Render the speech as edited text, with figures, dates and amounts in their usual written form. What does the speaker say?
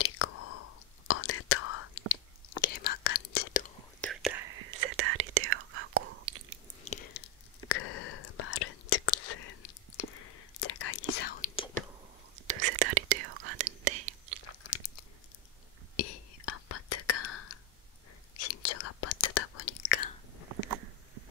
그리고 어느덧 개막한 지도 두 달, 세 달이 되어가고 그 말은 즉슨 제가 이사 온 지도 두세 달이 되어가는데 이 아파트가 신축 아파트다 보니까.